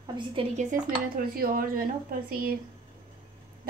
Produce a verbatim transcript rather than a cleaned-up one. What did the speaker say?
अब इसी तरीके से इसमें मैं थोड़ी सी और जो है ना ऊपर से ये।